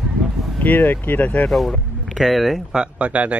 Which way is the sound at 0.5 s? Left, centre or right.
Left.